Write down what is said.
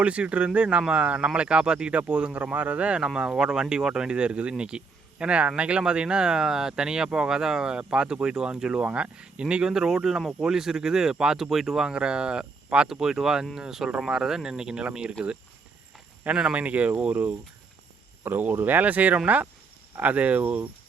போலீஸ்கிட்டேருந்து நம்மளை காப்பாற்றிக்கிட்டா போதுங்கிற மாதிரி தான் நம்ம வண்டி ஓட்ட வேண்டியதாக இருக்குது இன்றைக்கி. ஏன்னா அன்றைக்கெல்லாம் பார்த்தீங்கன்னா தனியாக போகாத, பார்த்து போயிட்டு வான்னு சொல்லுவாங்க. இன்றைக்கி வந்து ரோட்டில் நம்ம போலீஸ் இருக்குது, பார்த்து போயிட்டு வான்னு சொல்கிற மாதிரி தான் இன்றைக்கி நிலைமை இருக்குது. ஏன்னா நம்ம இன்றைக்கி ஒரு ஒரு ஒரு வேலை செய்கிறோம்னா அது.